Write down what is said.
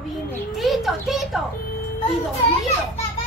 Vine, Tito, Tito, y dormido.